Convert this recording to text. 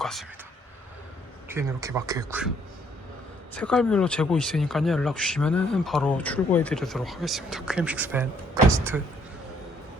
같습니다. 뒤에는 이렇게 막혀 있고요. 색깔별로 재고 있으니까요. 연락 주시면은 바로 출고해 드리도록 하겠습니다. QM6 밴 퀘스트.